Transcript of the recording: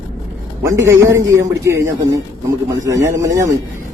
വണ്ടി കൈകാര്യം ചെയ്യാൻ പഠിച്ചു കഴിഞ്ഞാൽ തന്നെ നമുക്ക് മനസ്സിലായി. ഞാൻ.